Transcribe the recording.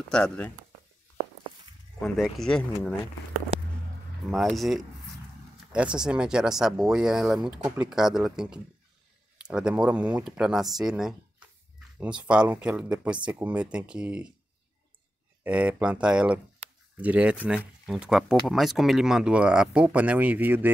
Resultado, né? Quando é que germina, né? Mas essa semente de araçaboia, ela é muito complicada, ela demora muito para nascer, né? Uns falam que ela, depois de você comer, tem que plantar ela direto, né? Junto com a polpa. Mas como ele mandou a polpa, né? O envio